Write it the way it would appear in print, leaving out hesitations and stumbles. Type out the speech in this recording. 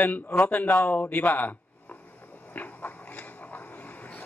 Rote Ndao di Ba'a.